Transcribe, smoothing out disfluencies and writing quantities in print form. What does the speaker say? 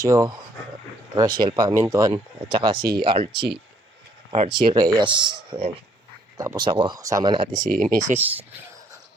Rachel Pamintuan, at saka si Archie Reyes. Ayan. Tapos ako, kasama natin si Mrs.